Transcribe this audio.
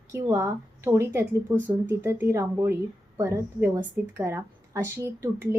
किंवा थोडी त्यातली पुसून तिथं ती रांगोळी परत व्यवस्थित करा. अशी तुटले.